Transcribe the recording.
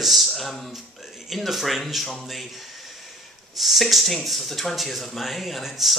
In the Fringe from the 16th to the 20th of May, and it's